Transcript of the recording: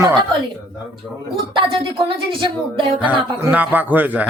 কথা বলি, কুত্তা যদি কোনো জিনিসে মুখ দেয় ওটা নাপাক হয়ে যায়। নাপাক হয়ে যায়।